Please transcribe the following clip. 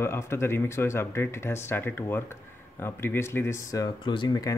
After the RemixOS update, it has started to work. Previously, this closing mechanism